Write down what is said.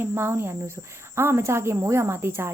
မှောင်နေတာမျိုးဆိုအာမကြာခင်မိုးရွာမှာသေချာ။